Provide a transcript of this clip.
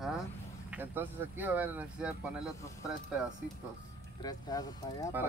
Entonces aquí va a haber necesidad de ponerle otros tres pedacitos. Tres pedazos para allá. Para